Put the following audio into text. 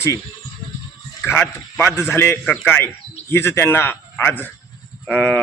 घातपात झाले का काय, हीच त्यांना आज.